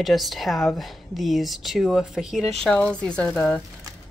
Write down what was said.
I just have these two fajita shells. These are the